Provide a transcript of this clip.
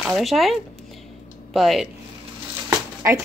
Other side, but I